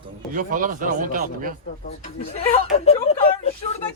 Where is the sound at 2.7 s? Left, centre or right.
Centre.